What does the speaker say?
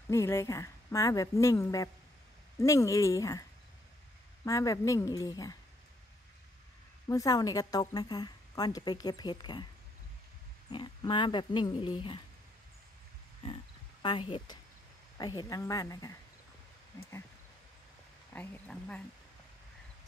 นี่เลยค่ะ มาแบบนิ่งแบบนิ่งอีหลีค่ะ มาแบบนิ่งอีหลีค่ะ มื้อเช้านี่ก็ตกนะคะ ก่อนจะไปเก็บเห็ดค่ะ เนี่ย มาแบบนิ่งอีหลีค่ะ ป่าเห็ด ป่าเห็ดหลังบ้านนะคะ นะคะ ป่าเห็ดหลังบ้าน